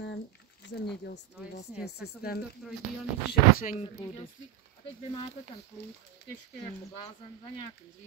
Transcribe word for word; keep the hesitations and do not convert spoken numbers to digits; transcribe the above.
V zemědělství No, jasně, vlastně systém to trojdílný šetření půdy. A teď vy máte ten pluh, těžký jako blázen, za nějakým.